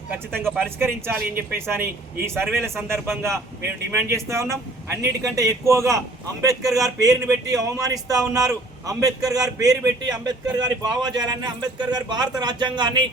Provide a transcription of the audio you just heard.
ఖచ్చితంగా పరిష్కరించాలి అని చెప్పేసి అని ఈ సర్వేల సందర్భంగా మేము డిమాండ్ చేస్తూ ఉన్నాం. అన్నిటికంటే ఎక్కువగా అంబేద్కర్ గారి పేరుని పెట్టి అవమానిస్తూ ఉన్నారు. అంబేద్కర్ గారి పేరు పెట్టి అంబేద్కర్ గారి భావజాలాన్ని, అంబేద్కర్ గారి భారత రాజ్యాంగాన్ని